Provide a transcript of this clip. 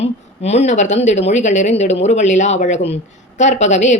முன்னவர் தந்திடும் மொழிகள் நிறைந்திடும் ஒருவள் நிலாவழகும் கற்பகமே.